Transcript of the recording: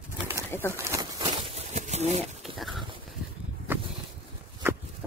Ito. Mamaya kita ko.